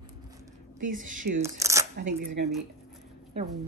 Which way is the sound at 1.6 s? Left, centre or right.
Centre.